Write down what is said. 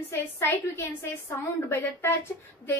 Say sight, we can say sound, by the touch. They